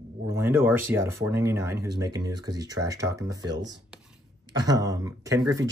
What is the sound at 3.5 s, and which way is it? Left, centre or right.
Speech, right.